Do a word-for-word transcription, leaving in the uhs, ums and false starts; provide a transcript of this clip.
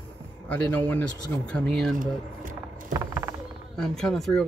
I didn't know when this was gonna come in, but I'm kinda thrilled.